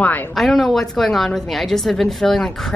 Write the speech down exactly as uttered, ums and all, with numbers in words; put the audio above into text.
Why? I don't know what's going on with me. I just have been feeling like crap.